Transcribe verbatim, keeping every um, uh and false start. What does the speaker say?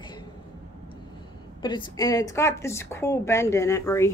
But it's, and it's got this cool bend in it right